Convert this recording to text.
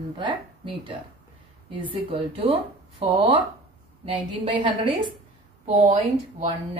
100 meter is equal to 4 19 by 100 is 0.19.